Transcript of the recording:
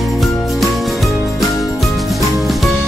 (no speech)